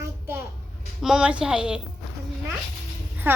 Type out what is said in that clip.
मम्माची हाय.